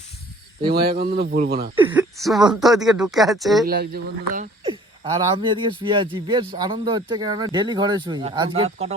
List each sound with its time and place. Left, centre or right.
0.7 s a man's voice: right
1.7 s speech: centre
3.7 s a man's voice: right
4.6 s speech: centre